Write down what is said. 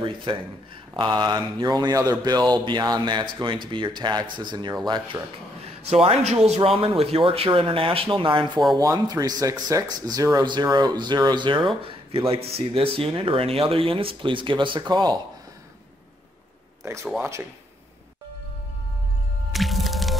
Everything. Your only other bill beyond that's going to be your taxes and your electric. So I'm Jules Roman with Yorkshire International, 941-366-0000. If you'd like to see this unit or any other units, please give us a call. Thanks for watching.